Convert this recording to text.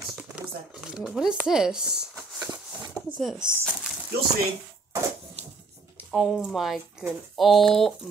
What does that do? What is this? What is this? You'll see. Oh my goodness. Oh.